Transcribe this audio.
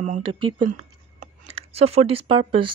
Among the people. So for this purpose,